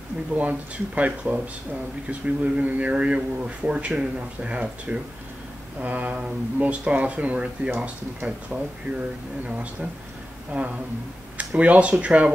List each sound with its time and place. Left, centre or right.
0.4 s speech: right
10.5 s speech: centre